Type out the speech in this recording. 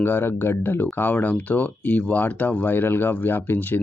గడ్డలు కావడంతో ఈ వార్త వైరల్గా వ్యాపించింది.